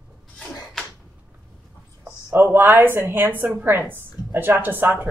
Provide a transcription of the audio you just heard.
O wise and handsome prince, Ajatasattu.